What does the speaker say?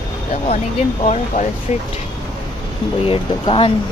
তো অনেকদিন পর কলেজ স্ট্রিট বইয়ের দোকান।